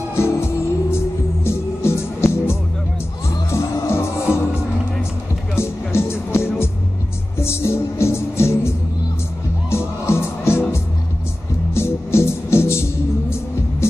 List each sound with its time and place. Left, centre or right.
0.1 s music: left
5.6 s music: left